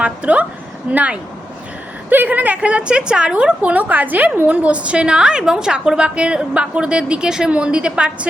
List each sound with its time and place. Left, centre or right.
0.0 s a woman's voice: centre